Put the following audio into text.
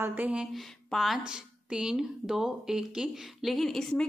डालते हैं 5 3 2 1 की, लेकिन इसमें।